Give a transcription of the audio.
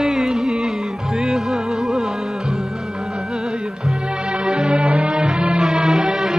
عيني في هوايا.